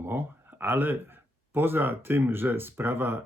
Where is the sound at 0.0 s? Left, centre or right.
Right.